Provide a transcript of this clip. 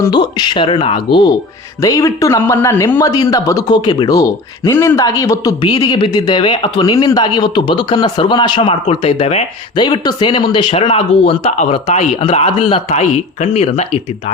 ಒಂದು ಶರಣಾಗು, ದಯವಿಟ್ಟು ನಮ್ಮನ್ನ ನೆಮ್ಮದಿಯಿಂದ ಬದುಕೋಕೆ ಬಿಡು, ನಿನ್ನಿಂದಾಗಿ ಇವತ್ತು ಬೀದಿಗೆ ಬಿದ್ದಿದ್ದೇವೆ ಅಥವಾ ನಿನ್ನಿಂದಾಗಿ ಇವತ್ತು ಬದುಕನ್ನ ಸರ್ವನಾಶ ಮಾಡ್ಕೊಳ್ತಾ ಇದ್ದೇವೆ, ದಯವಿಟ್ಟು ಸೇನೆ ಮುಂದೆ ಶರಣಾಗು ಅಂತ ಅವರ ತಾಯಿ ಅಂದ್ರೆ ಆದಿಲ್ನ ತಾಯಿ ಕಣ್ಣೀರನ್ನ ಇಟ್ಟಿದ್ದಾರೆ.